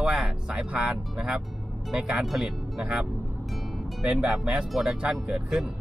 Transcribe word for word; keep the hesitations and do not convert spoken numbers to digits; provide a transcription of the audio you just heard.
ว่าสายพานนะครับในการผลิตนะครับ เป็นแบบ mass production เกิดขึ้น